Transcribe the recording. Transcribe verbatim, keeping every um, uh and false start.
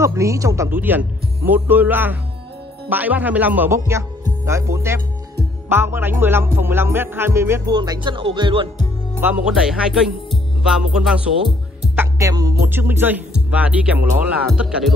Hợp lý trong tầm túi tiền. Một đôi loa bãi bát hai mươi lăm M bốc nhá. Đấy, bốn tép. Bao bác đánh mười lăm, phòng mười lăm mét, hai mươi mét vuông đánh rất là ok luôn. Và một con đẩy hai kênh và một con vang số, tặng kèm một chiếc mic dây và đi kèm của nó là tất cả đầy đủ.